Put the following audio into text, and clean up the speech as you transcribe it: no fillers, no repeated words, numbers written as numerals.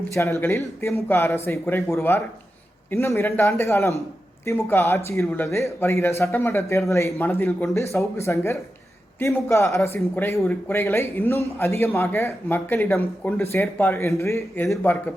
சேனல்களில் திமுக அரசை குறை கூறுவார். இன்னும் 2 ஆண்டு காலம் திமுக ஆட்சியில் உள்ளது. வருகிற சட்டமன்ற தேர்தலை மனதில் கொண்டு சவுக்கு சங்கர் திமுக அரசின் குறைகளை இன்னும் அதிகமாக மக்களிடம் கொண்டு சேர்ப்பார் என்று எதிர்பார்க்க.